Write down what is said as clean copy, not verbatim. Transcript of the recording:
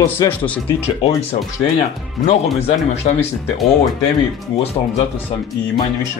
Sve što se tiče ovih saopštenja. Mnogo me zanima šta mislite o ovoj temi, uostalom zato sam i manje više.